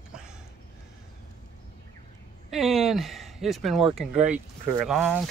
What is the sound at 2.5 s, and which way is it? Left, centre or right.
Speech, centre.